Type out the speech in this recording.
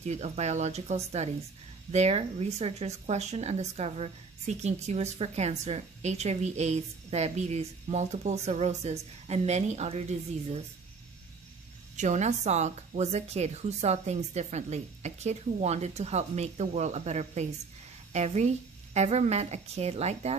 Of Biological Studies. There, researchers question and discover, seeking cures for cancer, HIV/AIDS, diabetes, multiple sclerosis, and many other diseases. Jonas Salk was a kid who saw things differently, a kid who wanted to help make the world a better place. Ever met a kid like that?